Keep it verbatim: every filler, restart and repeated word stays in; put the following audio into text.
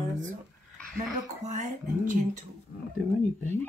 Remember, quiet and gentle. They're only babies.